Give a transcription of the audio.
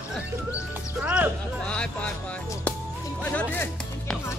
ไปไปไป ไปเถอะพี่